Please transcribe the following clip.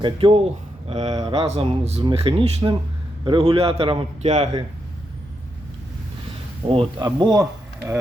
Котел разом з механічним регулятором тяги. От, або